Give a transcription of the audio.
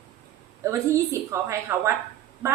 วันที่ 20 ขออภัยค่ะวัด